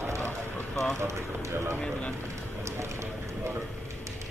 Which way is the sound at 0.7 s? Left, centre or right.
Centre.